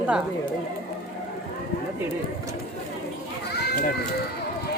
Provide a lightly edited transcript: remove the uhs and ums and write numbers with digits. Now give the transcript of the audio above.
எல்லாத்தையும் எடு.